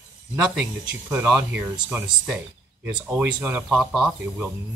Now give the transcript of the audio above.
Nothing that you put on here is going to stay. It's always going to pop off. It will